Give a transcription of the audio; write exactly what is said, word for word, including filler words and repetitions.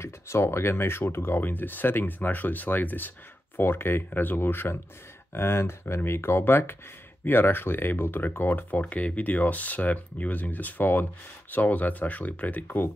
So again, make sure to go in the settings and actually select this four K resolution. And when we go back, we are actually able to record four K videos uh, using this phone. So that's actually pretty cool.